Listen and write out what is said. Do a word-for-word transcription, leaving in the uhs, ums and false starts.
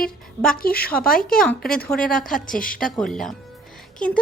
বাকি সবাইকে আঁকড়ে ধরে রাখার চেষ্টা করলাম, কিন্তু।